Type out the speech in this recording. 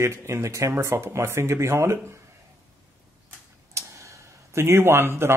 It in the camera if I put my finger behind it. The new one that